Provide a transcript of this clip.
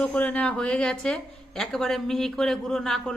করে নেওয়া হয়ে গেছে। একেবারে মিহি করে গুঁড়ো না করলে।